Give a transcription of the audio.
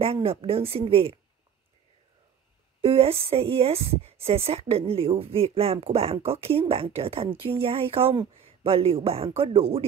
Đang nộp đơn xin việc. USCIS sẽ xác định liệu việc làm của bạn có khiến bạn trở thành chuyên gia hay không và liệu bạn có đủ.